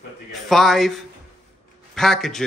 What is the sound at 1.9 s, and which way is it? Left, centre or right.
Speech, centre.